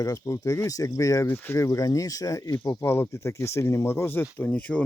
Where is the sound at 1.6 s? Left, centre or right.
Left.